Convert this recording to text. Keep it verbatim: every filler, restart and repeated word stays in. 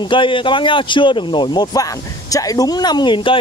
Cây các bác nhá, chưa được nổi một vạn, chạy đúng năm nghìn cây.